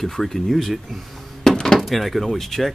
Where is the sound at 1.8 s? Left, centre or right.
Centre.